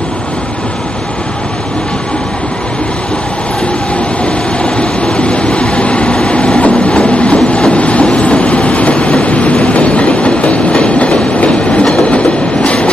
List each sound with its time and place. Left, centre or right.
4.7 s vehicle: left